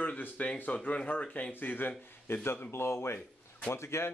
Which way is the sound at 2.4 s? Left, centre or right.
Left.